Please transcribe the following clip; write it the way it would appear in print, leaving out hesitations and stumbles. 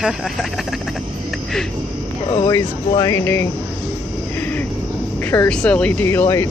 Always blinding. Curse LED lights.